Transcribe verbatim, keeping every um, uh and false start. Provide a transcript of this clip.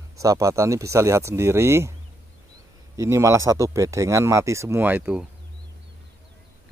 Sahabat tani bisa lihat sendiri. Ini malah satu bedengan mati semua itu.